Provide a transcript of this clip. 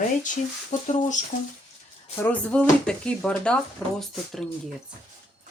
Речі потрошку. Розвели такий бардак, просто трындець.